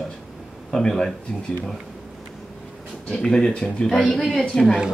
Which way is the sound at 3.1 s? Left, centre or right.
Centre.